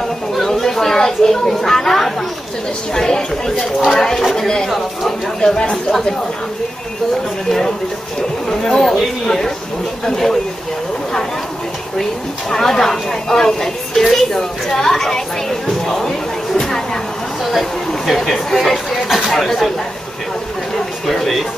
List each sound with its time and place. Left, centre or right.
0.4 s chatter: centre
2.9 s speech: centre
5.4 s speech: centre
8.5 s speech: centre
12.0 s speech: centre
17.5 s speech: centre
20.7 s a sound: centre